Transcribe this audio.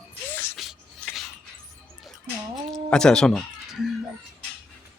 আচ্ছা শোনো।